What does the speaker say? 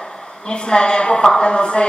Nicméně jako faktem zase.